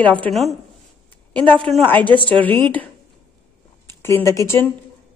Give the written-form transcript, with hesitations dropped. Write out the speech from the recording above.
Afternoon. In the afternoon, I just read, clean the kitchen.